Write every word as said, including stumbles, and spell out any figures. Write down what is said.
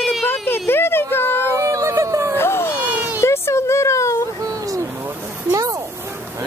In the bucket. There they go. Look at them. They're so little. No.